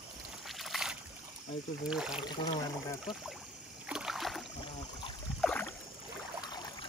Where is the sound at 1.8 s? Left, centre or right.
Centre.